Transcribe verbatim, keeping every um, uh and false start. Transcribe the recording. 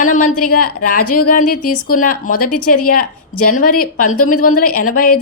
ప్రధానమంత్రిగా రాజీవ్ గాంధీ తీసుకున్న మొదటి చర్య జనవరి పంతొమ్మిది వందల ఎనభై ఐదు.